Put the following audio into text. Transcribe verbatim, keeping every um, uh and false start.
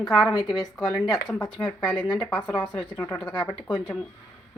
కారం అయితే వేసుకోవాలండి. అచ్చం పచ్చిమిరపకాయలు ఏంటంటే పసరవాసన వచ్చినట్టు ఉంటుంది కాబట్టి కొంచెం.